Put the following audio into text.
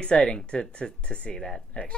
Exciting to see that, actually.